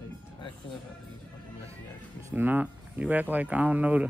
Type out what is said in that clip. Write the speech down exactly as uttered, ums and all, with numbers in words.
I clean up after these fucking messy ass. It's not. You act like I don't know the.